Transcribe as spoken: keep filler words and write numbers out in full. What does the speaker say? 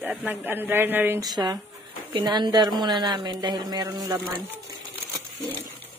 At nag-andar na rin siya. Pinaandar muna namin dahil meron laman. Yan.